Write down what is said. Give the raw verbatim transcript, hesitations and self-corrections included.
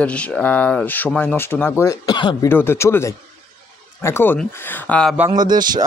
সময় নষ্ট না করে ভিডিওতে চলে যাই। এখন বাংলাদেশ।